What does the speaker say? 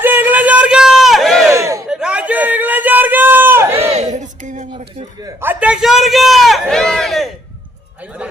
ರಾಜು ಇಂಗ್ಲೇಜ್ ಅವ್ರಿಗೆ, ರಾಜು ಇಂಗ್ಲೇಜ್ ಅವ್ರಿಗೆ, ಅಧ್ಯಕ್ಷ ಅವ್ರಿಗೆ.